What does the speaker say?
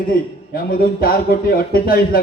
निधी यामधून 4 कोटी 48 लाख.